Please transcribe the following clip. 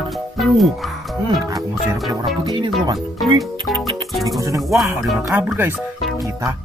Aku mau serok yang warna putih ini teman-teman. Wih, sini kau seneng. Wah, ada yang kabur guys. Kita